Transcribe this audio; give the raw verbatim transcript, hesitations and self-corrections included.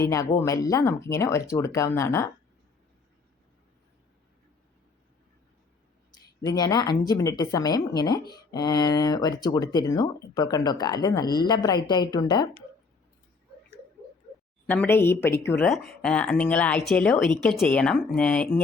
ഇതിനകവും എല്ലാം നമുക്കിങ്ങനെ ഉരച്ചു കൊടുക്കാവുന്നതാണ്. ഇത് ഞാൻ അഞ്ച് മിനിറ്റ് സമയം ഇങ്ങനെ ഉരച്ചു കൊടുത്തിരുന്നു. ഇപ്പോൾ കണ്ടോ, കാല് നല്ല ബ്രൈറ്റായിട്ടുണ്ട്. നമ്മുടെ ഈ പെഡിക്യൂർ നിങ്ങൾ ആഴ്ചയിൽ ഒരിക്കൽ ചെയ്യണം. ഇങ്ങനെ.